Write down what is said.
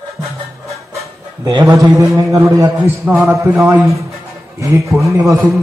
ദേവചൈതന്യങ്ങളുടെ അഗ്നിസ്നാനത്തിനായി ഈ പുണ്യവസു.